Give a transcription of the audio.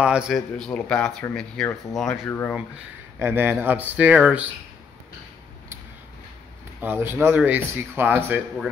Closet. There's a little bathroom in here with a laundry room. And then upstairs, there's another AC closet. We're